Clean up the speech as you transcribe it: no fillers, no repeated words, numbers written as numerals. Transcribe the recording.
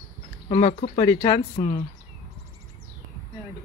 Mama, guck mal, die tanzen.